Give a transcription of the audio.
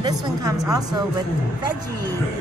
This one comes also with veggie.